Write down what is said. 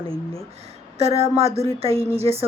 तर माधुरीताईंनी जे.